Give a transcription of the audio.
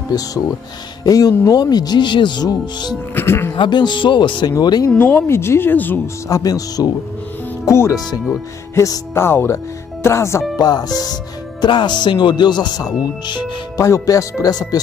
Pessoa. Em o nome de Jesus, abençoa, Senhor, em nome de Jesus, abençoa. Cura, Senhor, restaura, traz a paz, traz, Senhor Deus, a saúde. Pai, eu peço por essa pessoa.